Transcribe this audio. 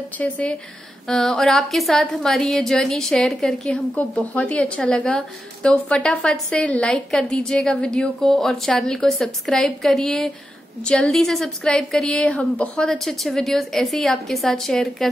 अच्छे से। और आपके साथ हमारी ये जर्नी शेयर करके हमको बहुत ही अच्छा लगा। तो फटाफट से लाइक कर दीजिएगा वीडियो को और चैनल को सब्सक्राइब करिए, जल्दी से सब्सक्राइब करिए। हम बहुत अच्छे अच्छे वीडियोस ऐसे ही आपके साथ शेयर कर।